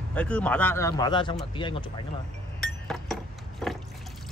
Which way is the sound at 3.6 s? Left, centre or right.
Centre.